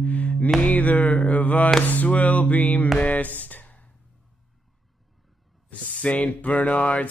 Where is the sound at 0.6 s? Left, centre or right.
Left.